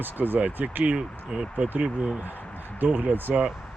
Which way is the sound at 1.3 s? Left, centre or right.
Right.